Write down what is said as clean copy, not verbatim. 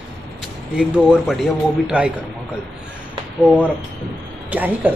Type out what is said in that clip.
एक दो और पड़ी है, वो भी ट्राई करूँगा कल। और क्या ही कर।